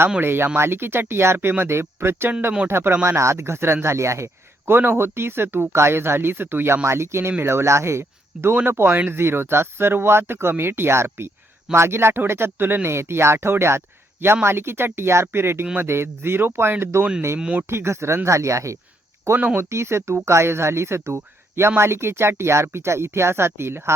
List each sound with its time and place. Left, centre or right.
0.2 s speech: right
4.6 s speech: right
6.8 s speech: right
8.5 s speech: right
18.3 s speech: right
19.5 s speech: right